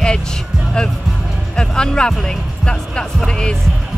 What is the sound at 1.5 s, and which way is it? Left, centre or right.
Speech, centre.